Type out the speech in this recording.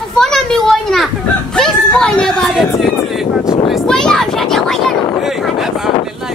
Fo na mi wɔ nyina. This boy never be. Wɔyɛ ahwɛ deɛ wɔyɛ no. Hey, ɛba.